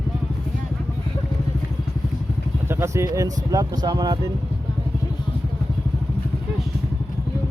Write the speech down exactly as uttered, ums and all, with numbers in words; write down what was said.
At saka si Ens Vlog kasama natin.